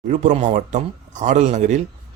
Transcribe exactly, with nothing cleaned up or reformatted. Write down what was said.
விழுப்புரம் மாவட்டம் ஆடல் நகரில்.